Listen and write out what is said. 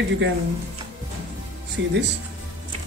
You can see this.